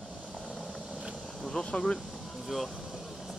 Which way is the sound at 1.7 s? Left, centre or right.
Left.